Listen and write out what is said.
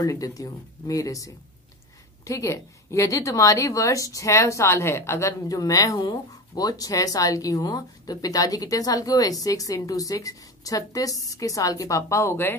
लिख देती हूँ मेरे से, ठीक है। यदि तुम्हारी वर्ष 6 साल है, अगर जो मैं हूँ वो 6 साल की हूँ, तो पिताजी कितने साल के हुए? 6 × 6, 36 के साल के पापा हो गए।